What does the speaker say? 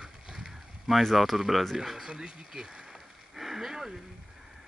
Mais alto do Brasil. Sanduíche de quê? Nem olhei.